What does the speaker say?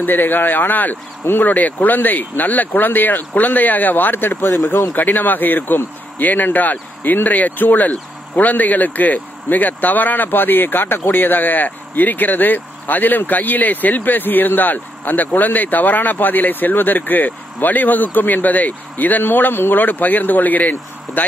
ஆனால் உங்களுடைய குழந்தை நல்ல குழந்தையாக வார்த்தெடுப்பது மிகவும் கடினமாக இருக்கும். ஏனென்றால் இன்றைய சூழல் குழந்தைகளுக்கு மிக தவறான பாதையை காட்டக்கூடியதாக இருக்கிறது. அதிலும் கையிலே செல்பேசி இருந்தால் அந்த குழந்தை தவறான பாதையிலே செல்வதற்கு வழிவகுக்கும் என்பதை இதன் மூலம் உங்களோடு பகிர்ந்து கொள்கிறேன்.